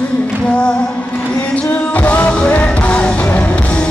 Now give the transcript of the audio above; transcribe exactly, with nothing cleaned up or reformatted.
一直我会爱着你。